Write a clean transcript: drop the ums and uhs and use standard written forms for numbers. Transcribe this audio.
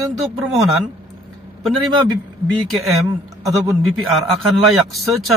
Untuk permohonan, penerima BKM ataupun BPR akan layak secara